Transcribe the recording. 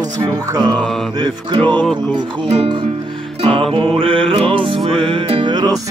Słuchany w kroku huk, a mury rosły, rosły.